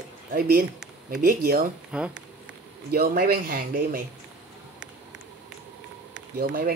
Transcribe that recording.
Ê Bin, mày biết gì không? Hả? Vô máy bán hàng đi mày. Vô máy bán.